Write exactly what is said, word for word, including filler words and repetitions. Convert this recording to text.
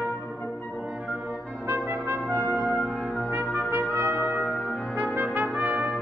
(no speech)